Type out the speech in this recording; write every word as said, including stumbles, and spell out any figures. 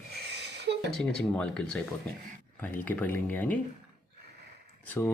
చిన్న చిన్న మాలిక్యూల్స్ అయిపోతున్నాయి, పగిలికి పగిలింగి అని. సో.